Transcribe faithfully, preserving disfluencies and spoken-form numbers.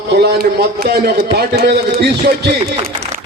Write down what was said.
కులాన్ని మొత్తాన్ని ఒక తాటి మీదకి తీసుకొచ్చి.